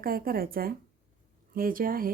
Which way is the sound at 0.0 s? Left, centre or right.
Right.